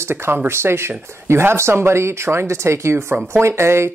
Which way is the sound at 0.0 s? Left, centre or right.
Right.